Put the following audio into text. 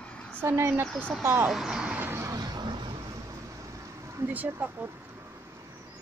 Sanay na to sa tao. Hindi siya takot.